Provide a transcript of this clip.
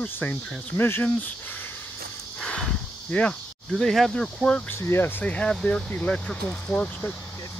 Same transmissions. Yeah. Do they have their quirks? Yes, they have their electrical quirks, but it